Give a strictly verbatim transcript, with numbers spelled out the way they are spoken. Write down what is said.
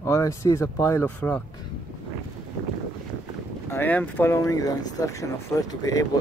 All I see is a pile of rock. I am following the instruction of where to be able.